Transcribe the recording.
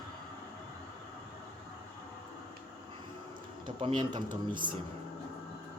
To pamiętam tą misję.